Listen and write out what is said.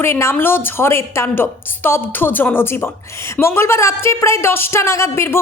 নামলো ঝড়ের তাণ্ডব, স্তব্ধ জনজীবন। মঙ্গলবার রাত্রি প্রায় 10টা নাগাদ বীরভূম।